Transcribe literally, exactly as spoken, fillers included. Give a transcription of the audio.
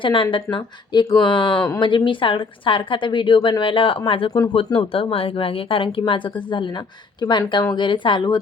नांदात ना एक म्हणजे मी सार सारखा त्या व्हिडिओ बनवायला माझं कोण होत नव्हतं मागे मागे, कारण की माझं कसं झालं ना की बांधकाम वगैरे चालू होतं.